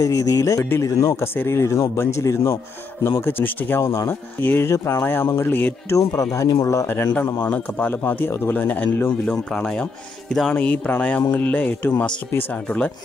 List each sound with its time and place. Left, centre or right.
0.0 s speech: left
4.6 s speech: left
5.9 s speech: left
7.2 s speech: left
9.2 s speech: centre